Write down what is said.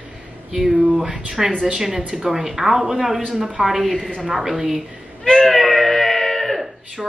You transition into going out without using the potty, because I'm not really sure.